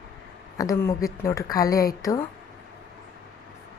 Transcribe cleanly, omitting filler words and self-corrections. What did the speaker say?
ಅದು ಮುಗೀತು ನೋಡ್ರಿ, ಖಾಲಿ ಆಯಿತು.